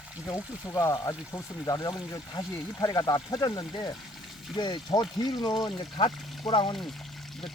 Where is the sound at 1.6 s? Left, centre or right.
Left.